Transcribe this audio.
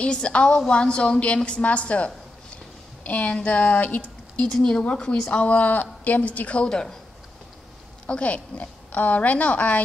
It's our OneZone DMX master, and it need to work with our DMX decoder. Okay, right now I